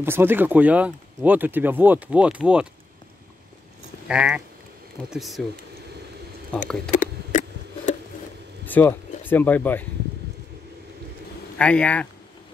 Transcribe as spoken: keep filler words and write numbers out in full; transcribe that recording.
Посмотри, какой, а. Вот у тебя, вот, вот, вот. А? Вот и все. Акает он. Все, всем bye-bye. А я?